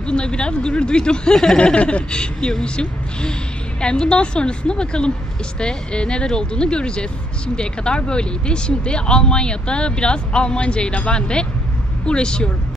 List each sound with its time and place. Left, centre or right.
0.0 s speech: left
1.6 s a sound: left
2.0 s a woman's voice: left